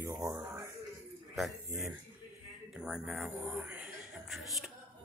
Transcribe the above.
We are back again, and right now I'm just